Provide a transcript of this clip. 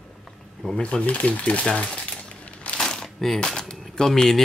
ผมเป็นคนที่กินจืดจาง นี่ก็มี